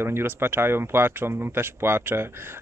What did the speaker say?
Oni rozpaczają, płaczą, on też płacze.